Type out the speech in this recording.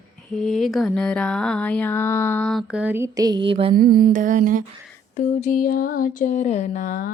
हे गणराया करीते वंदन तुझिया चरणा.